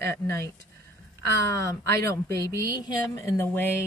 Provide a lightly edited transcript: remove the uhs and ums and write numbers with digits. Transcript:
at night. I don't baby him in the way.